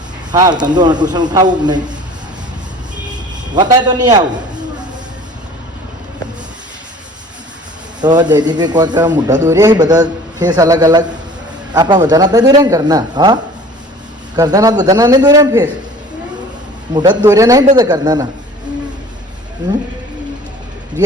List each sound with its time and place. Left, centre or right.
0.3 s speech: centre
3.1 s a sound: centre
8.0 s speech: centre
16.9 s speech: centre